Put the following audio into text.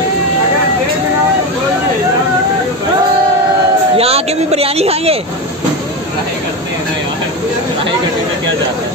यहाँ के भी बिरयानी खाएंगे? ट्राई करते हैं ना यार, ट्राई करने में क्या जाता है।